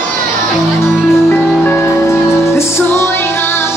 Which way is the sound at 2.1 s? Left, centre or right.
Left.